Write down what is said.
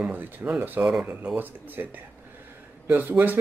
Hemos dicho, ¿no? Los zorros, los lobos, etc. Los huéspedes.